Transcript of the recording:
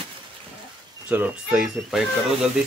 चलो सही से पैक कर दो जल्दी।